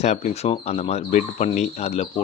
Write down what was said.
சாப்ளிங்ஸும் அந்த மாதிரி பெட் பண்ணி அதில்.